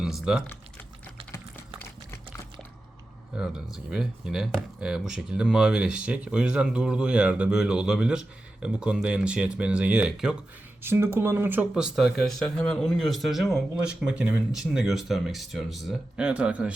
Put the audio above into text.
Da gördüğünüz gibi yine bu şekilde mavileşecek. O yüzden durduğu yerde böyle olabilir. Bu konuda endişe etmenize gerek yok. Şimdi kullanımı çok basit arkadaşlar. Hemen onu göstereceğim ama bulaşık makinemin içinde göstermek istiyorum size. Evet arkadaşlar.